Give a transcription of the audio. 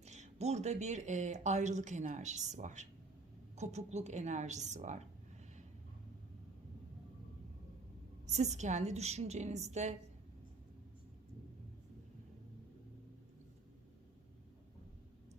Burada bir ayrılık enerjisi var. Kopukluk enerjisi var. Siz kendi düşüncenizde,